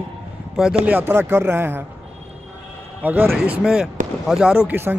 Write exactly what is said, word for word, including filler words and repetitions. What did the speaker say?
पैदल यात्रा कर रहे हैं। अगर इसमें हज़ारों की संख्या।